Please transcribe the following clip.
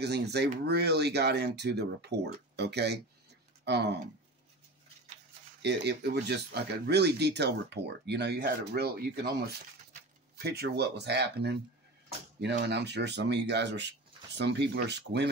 Magazines, they really got into the report, okay? It was just like a really detailed report. You know, you had a real, you can almost picture what was happening, you know, and I'm sure some of you guys are, some people are squirming.